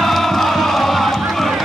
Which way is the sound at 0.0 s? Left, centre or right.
Centre.